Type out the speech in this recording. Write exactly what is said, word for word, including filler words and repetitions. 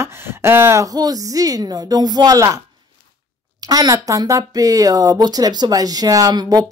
euh, Rosine. Donc voilà. En attendant mpe uh, botiela biso baj'aime.